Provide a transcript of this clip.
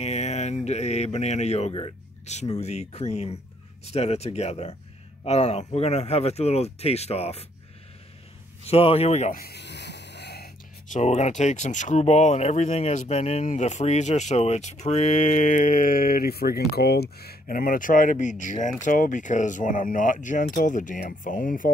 And a banana yogurt smoothie cream instead of together. I don't know. We're going to have a little taste off. So here we go. So we're going to take some Skrewball, and everything has been in the freezer, so it's pretty freaking cold. And I'm going to try to be gentle, because when I'm not gentle, the damn phone falls.